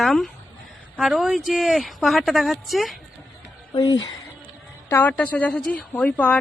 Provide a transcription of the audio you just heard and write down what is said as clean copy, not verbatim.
আর ওই যে পাহাড়টা দেখাচ্ছে, ওই টাওয়ারটা সোজাসুজি, ওই পাহাড়।